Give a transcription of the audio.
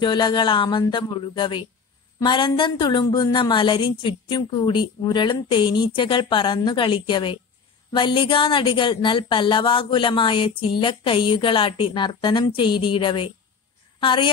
പൂഞ്ചോലകളാമന്തമൊഴുകവേ, മരന്തം തുളുമ്പുന്ന മലരിൻ ചുറ്റും കൂടി മുരളും തേനീച്ചകൾ പറന്നു കളിക്കവേ, വല്ലികാനടികൾ നൽ പല്ലവാകുലമായ ചില്ലക്കൈകളാട്ടി നർത്തനം ചെയ്തിടവേ.